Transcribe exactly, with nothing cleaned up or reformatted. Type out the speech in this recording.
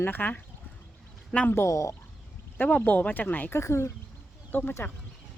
นะคะ น้ำบ่อ แต่ว่าบ่อมาจากไหนก็คือ ตกมาจาก